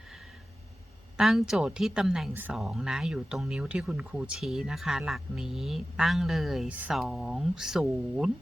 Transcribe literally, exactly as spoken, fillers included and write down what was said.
ตั้งโจทย์ที่ตำแหน่ง สอง นะ อยู่ตรงนิ้วที่คุณครูชี้นะคะ หลักนี้ตั้งเลย สอง ศูนย์